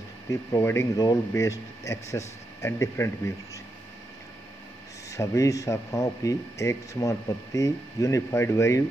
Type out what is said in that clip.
Providing role based access and different views. सभी शाखाओं की एक समान पद्धति, यूनिफाइड।